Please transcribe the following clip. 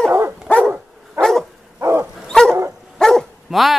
Mä.